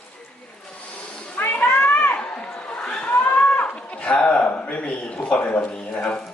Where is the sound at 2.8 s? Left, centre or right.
Centre.